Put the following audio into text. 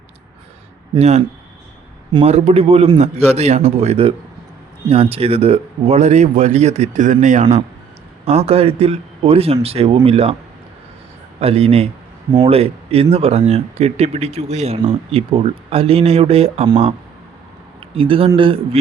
ഞാൻ മറുപടി പോലും നൽകാതെയാണ് പോയത്. ഞാൻ ചെയ്തത് വളരെ വലിയ തെറ്റ് തന്നെയാണ്. ആ കാര്യത്തിൽ ഒരു സംശയവുമില്ല. അലീനെ മോളെ എന്ന് പറഞ്ഞ് കെട്ടിപ്പിടിക്കുകയാണ് ഇപ്പോൾ അലീനയുടെ അമ്മ. ഇത് കണ്ട്.